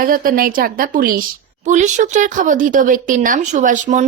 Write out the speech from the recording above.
হেফাজতে নেয় Chakdah police. Police সূত্রের খবর, ধৃত ব্যক্তির নাম সুভাষ।